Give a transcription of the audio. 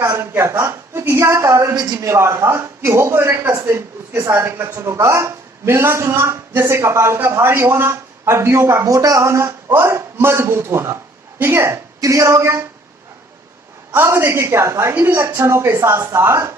कारण क्या था? क्योंकि यह कारण भी जिम्मेवार था कि होमो इरेक्टस से उसके शारीरिक लक्षणों का मिलना जुलना, जैसे कपाल का भारी होना, हड्डियों का मोटा होना और मजबूत होना। ठीक है, क्लियर हो गया। अब देखिए क्या था, इन लक्षणों के साथ साथ।